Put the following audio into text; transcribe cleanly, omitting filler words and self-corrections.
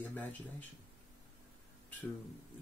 Imagination, to